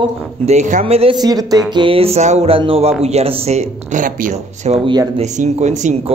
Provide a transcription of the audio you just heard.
Déjame decirte que esa aura no va a bullarse rápido, se va a bullar de 5 en 5.